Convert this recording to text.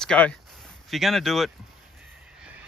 Let's go. If you're going to do it,